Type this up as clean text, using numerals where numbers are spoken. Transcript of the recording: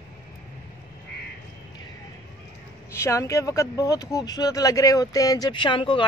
शाम के वक्त बहुत खूबसूरत लग रहे होते हैं। जब शाम को।